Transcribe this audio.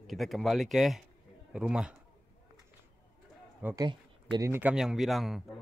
Kita kembali ke rumah. Oke, jadi ini kam yang bilang.